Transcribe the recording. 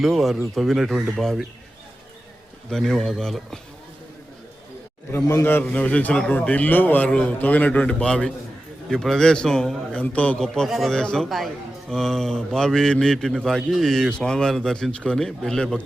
వారు తవ్వినటువంటి బావి. ధన్యవాదాలు. బ్రహ్మంగారు నివసించినటువంటి ఇల్లు, వారు తవ్వినటువంటి బావి. ఈ ప్రదేశం ఎంతో గొప్ప ప్రదేశం. బావి నీటిని తాగి ఈ స్వామివారిని దర్శించుకొని వెళ్ళే భక్తులు.